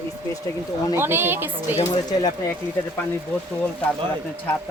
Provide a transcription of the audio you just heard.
স্পেসটা কিন্তু অনেক বেশি। অনেক space। এটার মধ্যে চাইলে আপনি 1 লিটারের পানির বোতল, তারপর আপনার ছাতা।